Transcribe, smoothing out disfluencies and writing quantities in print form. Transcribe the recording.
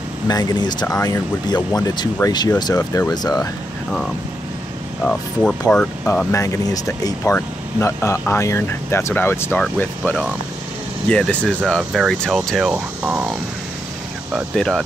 Manganese to iron would be a 1-to-2 ratio. So if there was a 4-part manganese to 8-part iron, that's what I would start with. But yeah, this is a very telltale that